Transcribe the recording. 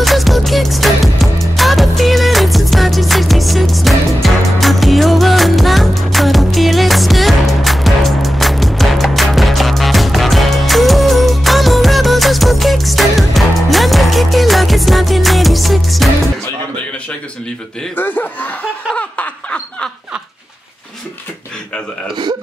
Just for kicks now. I've been feeling it since 1966 now. Might be over now, but I feel it still. Ooh, I'm a rebel just for kicks now. Let me kick it like it's 1986 now. Are you going to shake this and leave it there? As.